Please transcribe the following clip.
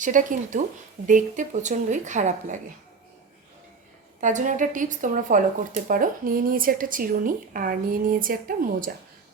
সেটা কিন্তু দেখতে প্রচণ্ডই খারাপ লাগে। তার জন্য একটা টিপস তোমরা ফলো করতে পারো। নিয়ে নিয়েছি একটা চিরুনি আর নিয়ে নিয়েছি একটা মোজা।